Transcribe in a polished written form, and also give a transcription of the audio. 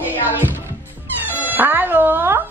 Hallo?